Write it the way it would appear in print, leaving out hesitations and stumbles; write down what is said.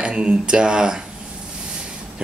And